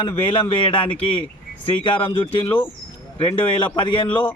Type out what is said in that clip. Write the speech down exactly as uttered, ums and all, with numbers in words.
వేలం వేయడానికి శ్రీకారం చుట్టిండ్లు రెండు వేల పదిహేనులో.